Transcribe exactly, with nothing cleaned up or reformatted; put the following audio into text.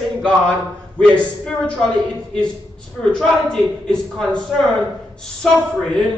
God, where spirituality is, spirituality is concerned, suffering.